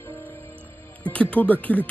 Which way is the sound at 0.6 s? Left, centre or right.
Left.